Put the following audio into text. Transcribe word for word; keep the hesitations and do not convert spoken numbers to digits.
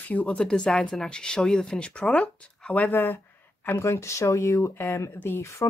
Few other designs and actually show you the finished product. However, I'm going to show you um, the front.